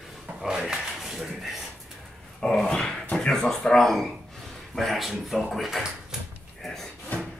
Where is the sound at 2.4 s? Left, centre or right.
Centre.